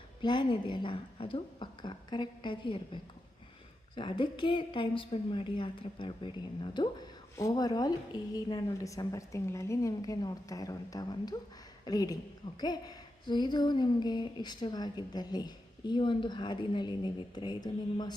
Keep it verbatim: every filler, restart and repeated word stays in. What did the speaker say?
Plan ಇದೆಯಲ್ಲ, ಅದು ಪಕ್ಕ ಕರೆಕ್ಟಾಗಿ ಇರಬೇಕು. ಸೊ ಅದಕ್ಕೆ ಟೈಮ್ ಸ್ಪೆಂಡ್ ಮಾಡಿ, ಆ ಥರ ಬರಬೇಡಿ ಅನ್ನೋದು ಓವರಾಲ್ ಈ ನಾನು ಡಿಸೆಂಬರ್ ತಿಂಗಳಲ್ಲಿ ನಿಮಗೆ ನೋಡ್ತಾ ಇರೋವಂಥ ಒಂದು reading. Okay, so ಇದು ನಿಮಗೆ ಇಷ್ಟವಾಗಿದ್ದಲ್ಲಿ, ಈ ಒಂದು ಹಾದಿನಲ್ಲಿ ನೀವಿದ್ದರೆ ಇದು ನಿಮ್ಮ.